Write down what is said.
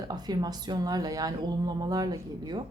Afirmasyonlarla, yani olumlamalarla geliyor.